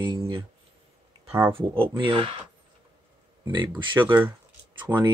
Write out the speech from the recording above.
Powerful oatmeal, maple sugar, 20.